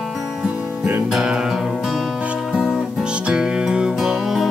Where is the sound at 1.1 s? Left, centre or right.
Centre.